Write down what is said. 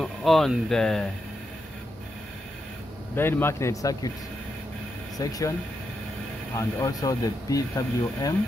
On the main magnet circuit section and also the PWM.